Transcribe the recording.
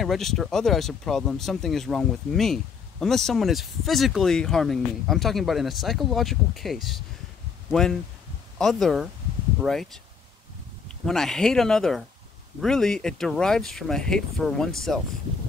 I register other as a problem, something is wrong with me. Unless someone is physically harming me. I'm talking about in a psychological case, when other, right? When I hate another, really it derives from a hate for oneself.